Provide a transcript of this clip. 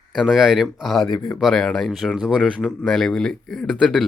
എന്ന കാര്യം ആദ്യമേ പറയാണ്. ഇൻഷുറൻസ് പൊല്യൂഷനും നിലവിൽ എടുത്തിട്ടില്ല.